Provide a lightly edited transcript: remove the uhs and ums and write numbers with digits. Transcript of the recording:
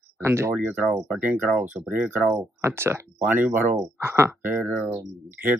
हाँ जी। तौलिए कराओ, कटिंग कराओ, स्प्रे कराओ, अच्छा। पानी भरो, हाँ। फिर खेत।